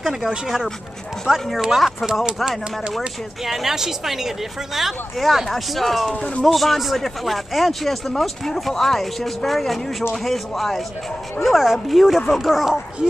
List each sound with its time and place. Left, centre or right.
0.0 s a woman's voice: centre
6.1 s speech: left
6.4 s speech: centre
11.4 s speech: centre